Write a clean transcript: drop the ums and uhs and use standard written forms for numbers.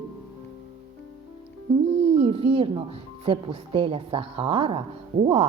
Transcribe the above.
Ні, вірно, це пустеля Сахара у